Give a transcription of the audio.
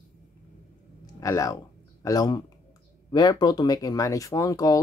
Allow. Allow WearPro to make and manage phone calls.